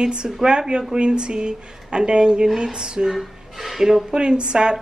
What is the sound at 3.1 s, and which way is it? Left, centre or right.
Chuckle, centre.